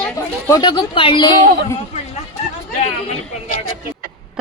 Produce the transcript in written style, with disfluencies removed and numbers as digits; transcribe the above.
Photo खूप काढले.